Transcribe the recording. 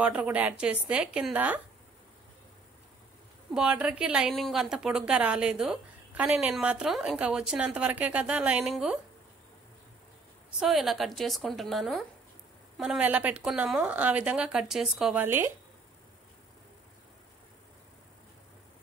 Border కూడా add చేస్తే కింద బార్డర్కి లైనింగ్ అంత పొడుగ్గా రాలేదు, కానీ నేను మాత్రం ఇంకా వచ్చినంత వరకే కదా లైనింగు, సో ఇలా కట్ చేసుకుంటున్నాను. మనం ఎలా పెట్టుకున్నామో ఆ విధంగా కట్ చేసుకోవాలి.